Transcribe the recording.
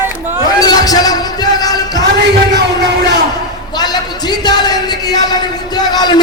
2 లక్షల ఉద్యోగాలు ఖాళీగా ఉన్నా కూడా వాళ్లకు జీతాలు ఎందుకు ఇవ్వాలని ఉద్యోగాలు.